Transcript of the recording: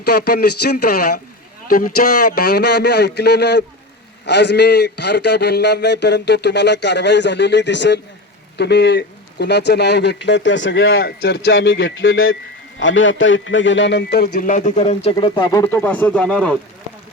तो आपण निश्चिंत राहा. तुमच्या भावना आम्ही ऐकलेल्या आहेत. आज मी फार काय बोलणार नाही, परंतु तुम्हाला कारवाई झालेली दिसेल. तुम्ही कुणाचं नाव घेतलं त्या सगळ्या चर्चा आम्ही घेतलेल्या आहेत. आम्ही आता इथनं गेल्यानंतर जिल्हाधिकाऱ्यांच्याकडे ताबडतोब असं जाणार आहोत.